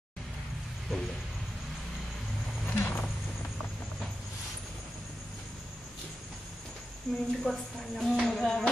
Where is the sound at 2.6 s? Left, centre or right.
Left.